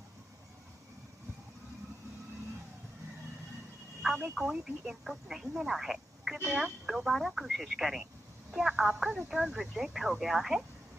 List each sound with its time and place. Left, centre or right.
4.2 s speech: centre